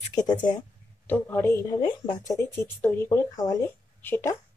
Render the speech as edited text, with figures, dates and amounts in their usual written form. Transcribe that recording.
খেতে চায়, তো ঘরে এইভাবে বাচ্চাদের চিপস তৈরি করে খাওয়ালে সেটা।